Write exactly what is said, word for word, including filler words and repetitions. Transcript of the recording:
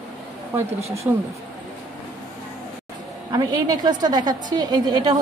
পঁয়ত্রিশশো, সুন্দর। আমি এই নেকলেসটা দেখাচ্ছি, এই যে এটা।